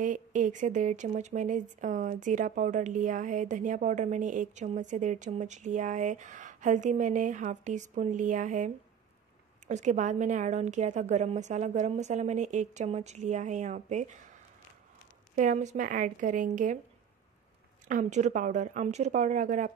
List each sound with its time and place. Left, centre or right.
0.0 s speech: right
15.3 s speech: right
17.8 s speech: right